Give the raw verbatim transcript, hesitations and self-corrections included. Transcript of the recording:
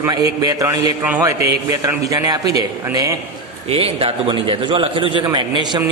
એક, બે, ત્રણ ઇલેક્ટ્રોન હોય તે એક, બે, ત્રણ બીજાને આપી દે અને એ ધાતુ બની જાય. તો જો લખેલું છે કે મેગ્નેશિયમની.